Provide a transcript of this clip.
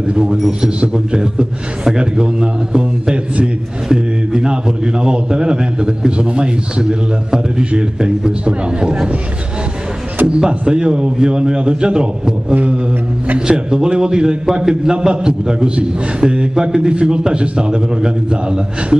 Di nuovo lo stesso concerto, magari con pezzi di Napoli di una volta veramente, perché sono maestri nel fare ricerca in questo campo loro. Basta, io vi ho annoiato già troppo. Certo, volevo dire una battuta così, qualche difficoltà c'è stata per organizzarla.